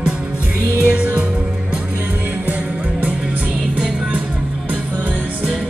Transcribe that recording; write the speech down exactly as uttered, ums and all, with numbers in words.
Three years old, curly hair and teeth that grow before his day.